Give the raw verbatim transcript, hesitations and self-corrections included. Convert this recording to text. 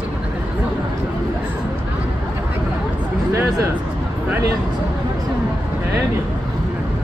استاذه تعالي هنا. تهاني.